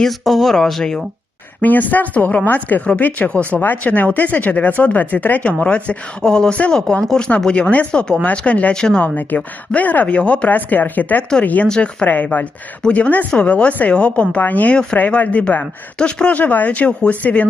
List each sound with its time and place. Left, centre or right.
0.0 s speech: centre
1.6 s speech: left
8.7 s speech: centre
11.7 s speech: centre
12.0 s speech: left
16.4 s speech: left